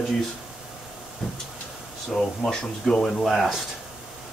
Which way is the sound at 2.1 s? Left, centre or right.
Centre.